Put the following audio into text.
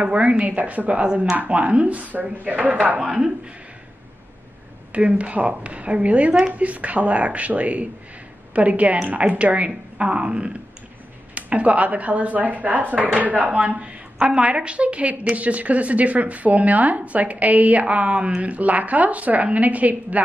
I won't need that because I've got other matte ones, so we can get rid of that one. Boom Pop. I really like this color actually, but again, I don't, I've got other colors like that, so I get rid of that one. I might actually keep this just because it's a different formula. It's like a lacquer, so I'm gonna keep that.